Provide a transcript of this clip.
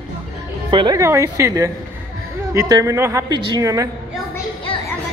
Foi legal, hein, filha? E terminou rapidinho, né?